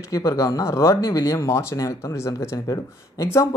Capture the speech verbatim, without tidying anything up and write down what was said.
కీపర్గా ఉన్న Rodney William March అనే వ్యక్తి రీసెంట్గా చనిపోయాడు. ఎగ్జాంపుల్.